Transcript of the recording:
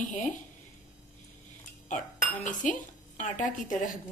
है और हम इसे आटा की तरह।